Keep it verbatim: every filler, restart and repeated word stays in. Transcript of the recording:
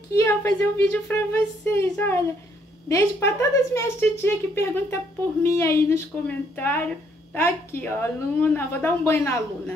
Aqui, ó, fazer um vídeo pra vocês, olha. Beijo pra todas as minhas titias que perguntam por mim aí nos comentários. Tá aqui, ó, Luna. Vou dar um banho na Luna.